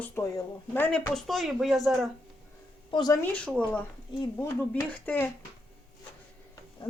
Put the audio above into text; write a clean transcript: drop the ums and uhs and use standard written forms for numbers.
Постояло. У мене постоїть, бо я зараз позамішувала і буду бігти.